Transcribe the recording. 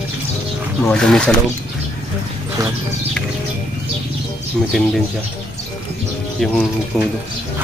Mga dumi sa loob. Ayan. Umitim din siya. Yung tudo.